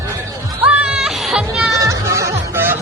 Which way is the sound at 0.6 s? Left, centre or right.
Centre.